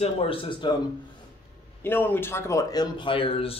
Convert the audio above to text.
Similar system. You know, when we talk about empires,